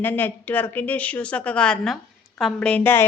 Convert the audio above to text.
നെറ്റ്വർക്കിന്റെ ഇഷ്യൂസൊക്കെ കാരണം കംപ്ലൈന്റ് ആയ.